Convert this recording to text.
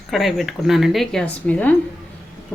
కడాయి పెట్టుకున్నానండి గ్యాస్ మీద.